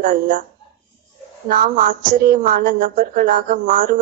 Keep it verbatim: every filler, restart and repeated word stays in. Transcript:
அல்ல. நாம் ஆச்சரியமான நபர்களாக மாறுவ.